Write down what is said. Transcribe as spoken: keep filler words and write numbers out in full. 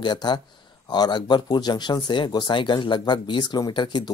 गया था और अकबरपुर जंक्शन से गोसाईगंज लगभग बीस किलोमीटर की।